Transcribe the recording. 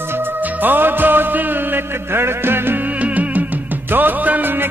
ओ दो दिल एक धड़कन, दो तन।